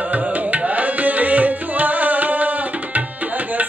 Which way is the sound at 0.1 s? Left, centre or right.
Right.